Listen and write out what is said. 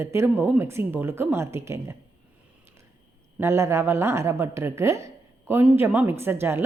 திரும்பவும் மிக்சிங் பவுலுக்கு மாற்றிக்கங்க. நல்லா ரவெல்லாம் அரைப்பட்டிருக்கு. கொஞ்சமாக மிக்சர் ஜாரில்.